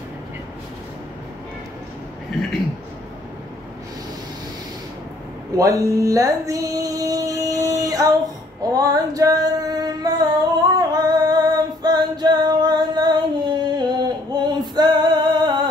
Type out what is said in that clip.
والذي أخرج المرعى فجعله غثاء.